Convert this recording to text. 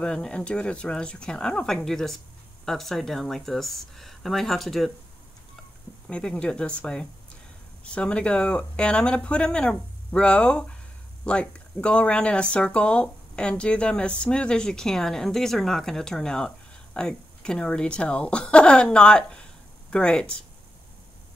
And do it as round as you can. I don't know if I can do this upside down like this. I might have to do it, maybe I can do it this way. So I'm going to go and I'm going to put them in a row, like go around in a circle and do them as smooth as you can. And these are not going to turn out. I can already tell. Not great.